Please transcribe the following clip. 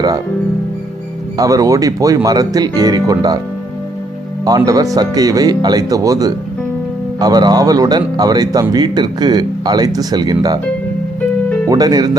அவர் ஓடிப்போய் மரத்தில் ஏறிக்கொண்டார். ஆண்டவர் சக்கேயுவை அழைத்தபோது அவர் ஆவலுடன் அவரை தம் வீட்டிற்கு அழைத்து செல்கின்றார். உடனிருந்த